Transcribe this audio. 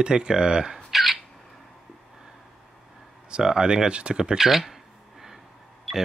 So I think I just took a picture. It